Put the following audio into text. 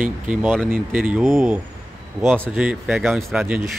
Quem mora no interior, gosta de pegar uma estradinha de